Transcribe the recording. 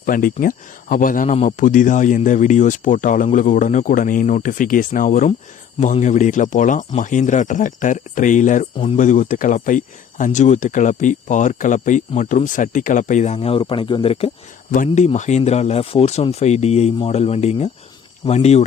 பண்ணிக்கங்க. அப்போ தான் நம்ம புதிதாக எந்த வீடியோஸ் போட்டாலும் உங்களுக்கு உடனுக்குடனே நோட்டிஃபிகேஷனாக வரும். வாங்க வீடியோக்குள்ள போகலாம். மஹேந்திரா டிராக்டர் ட்ரெய்லர் 9 கொத்து கலப்பை, 5 கொத்து கலப்பை, பார் கலப்பை மற்றும் சட்டி கலப்பை தாங்க விற்பனைக்கு வந்திருக்கு. வண்டி மஹேந்திராவில் 475 DI model வண்டிங்க. வண்டியோட